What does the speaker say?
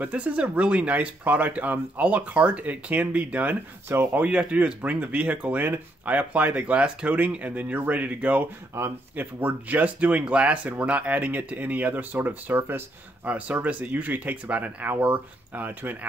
But this is a really nice product. A la carte, it can be done. So all you have to do is bring the vehicle in. I apply the glass coating, and then you're ready to go. If we're just doing glass and we're not adding it to any other sort of surface, it usually takes about an hour to an